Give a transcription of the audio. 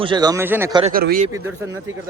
છે કે અમે છે ને ખરેખર વીઆઈપી દર્શન નથી કરતા.